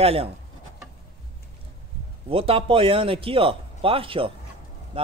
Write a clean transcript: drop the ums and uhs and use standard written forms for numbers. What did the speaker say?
Galhão. Vou estar apoiando aqui, ó, parte, ó, da